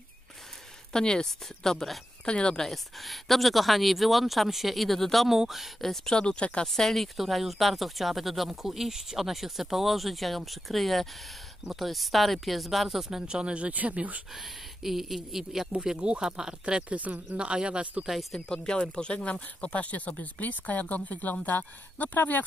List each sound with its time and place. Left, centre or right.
0.9 s a woman's voice: centre
2.2 s speech: left
2.6 s speech: centre
5.3 s speech: centre
5.8 s a woman's voice: centre
6.1 s speech: left
6.7 s a woman's voice: centre
13.3 s speech: right
14.3 s speech: centre
16.0 s speech: right
17.1 s speech: right
17.4 s speech: right
18.3 s speech: left